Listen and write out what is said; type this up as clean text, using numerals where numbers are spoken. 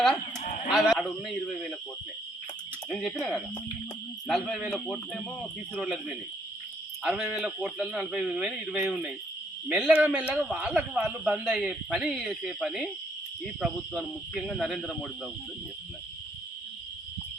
ఆడ ఉన్న 20,000 కోట్లే నేను చెప్పినా కదా, 40,000 కోట్లేమో సీసీ రోడ్లకు పోయినాయి, 60,000 కోట్లలో 40,000 పోయినాయి, 20 ఉన్నాయి. మెల్లగా మెల్లగా వాళ్ళకు వాళ్ళు బంద్ అయ్యే పని చేసే పని ఈ ప్రభుత్వాలు, ముఖ్యంగా నరేంద్ర మోడీ ప్రభుత్వం చేస్తున్నారు.